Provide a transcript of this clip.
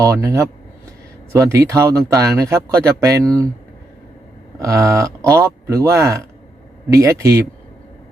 On นะครับ ส่วนสีเทาต่างๆนะครับ ก็จะเป็น off หรือว่า deactive.